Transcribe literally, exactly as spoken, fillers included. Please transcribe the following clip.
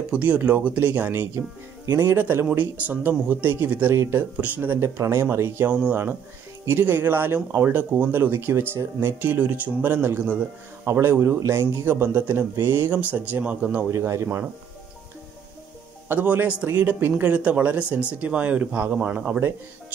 പുതിയൊരു ലോകത്തിലേക്ക് ആനയിക്കും. ഇണയുടെ തലമുടി സ്വന്തം മുഖത്തേക്ക് വിതറിയിട്ട് പുരുഷന് തൻ്റെ പ്രണയം അറിയിക്കാവുന്നതാണ്. ഇരു കൈകളാലും അവളുടെ കൂന്തൽ ഒതുക്കി വെച്ച് നെറ്റിയിൽ ഒരു ചുംബനം നൽകുന്നത് അവളെ ഒരു ലൈംഗിക ബന്ധത്തിന് വേഗം സജ്ജമാക്കുന്ന ഒരു കാര്യമാണ്. അതുപോലെ സ്ത്രീയുടെ പിൻകഴുത്ത് വളരെ സെൻസിറ്റീവായ ഒരു ഭാഗമാണ്. അവിടെ